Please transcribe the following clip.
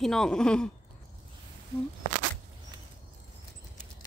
พี่น้อง